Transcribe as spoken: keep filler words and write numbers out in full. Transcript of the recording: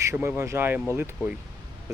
Що ми вважаємо молитвою.